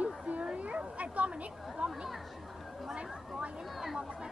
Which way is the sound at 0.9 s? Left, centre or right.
Right.